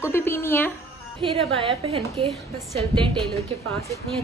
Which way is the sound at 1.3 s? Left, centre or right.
Right.